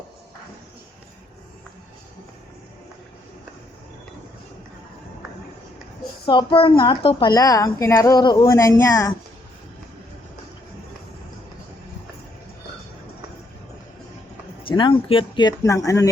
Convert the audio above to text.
Super nga to pala ang kinaroroonan niya. Diyan ang cute-cute ng ano.